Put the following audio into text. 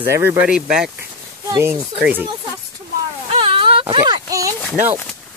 Is everybody back being crazy? With us tomorrow. Okay. No.